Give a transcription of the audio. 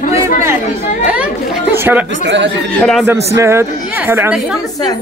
شحال عندها من سنة هذه؟ شحال عندها؟